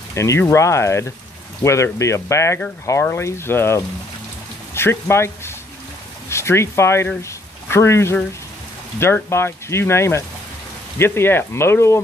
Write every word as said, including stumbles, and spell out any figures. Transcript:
And you ride, whether it be a bagger, Harleys, uh, trick bikes, street fighters, cruisers, dirt bikes, you name it. Get the app, Moto.